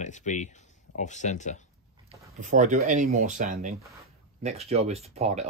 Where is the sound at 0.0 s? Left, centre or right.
Left.